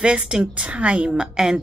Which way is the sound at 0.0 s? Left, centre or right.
Right.